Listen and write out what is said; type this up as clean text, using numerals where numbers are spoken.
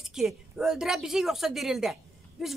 Ki, öldürə bizi yoxsa dirildə. Biz.